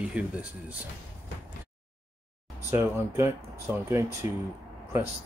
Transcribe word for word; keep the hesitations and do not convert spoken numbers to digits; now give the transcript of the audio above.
Who this is. So I'm going. So I'm going to press.